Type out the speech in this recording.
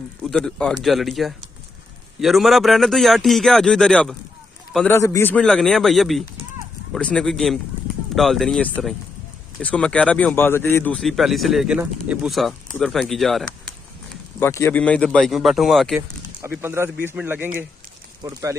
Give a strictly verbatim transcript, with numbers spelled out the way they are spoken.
उधर आग जल रही है। यार उमर आप रहने तो यार, ठीक है, आ जाओ इधर। अब पंद्रह से बीस मिनट लगने हैं भाई अभी, और इसने कोई गेम डाल देनी है इस तरह ही। इसको मैं कह रहा भी हूँ बात ये दूसरी पैली से लेके ना ये भूसा उधर फेंकी जा रहा है। बाकी अभी मैं इधर बाइक में बैठूंगा आके, अभी पंद्रह से बीस मिनट लगेंगे और पहले।